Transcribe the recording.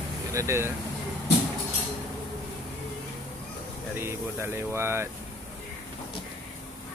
Ada. Hari pun dah lewat.